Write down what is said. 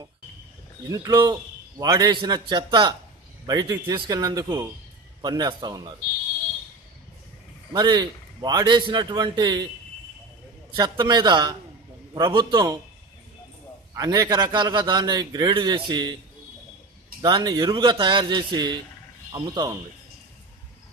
ఇంట్లో వాడేసిన చెత్త బయటికి తీసుకెళ్ళినందుకు పన్నేస్తూ ఉన్నారు. మరి వాడేసినటువంటి చెత్త మీద ప్రభుత్వం అనేక రకాలుగా దాన్ని గ్రేడ్ చేసి దాన్ని ఎరువుగా తయారు చేసి అమ్ముతూ ఉంది.